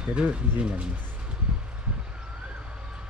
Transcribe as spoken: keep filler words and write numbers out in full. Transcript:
てる石になります。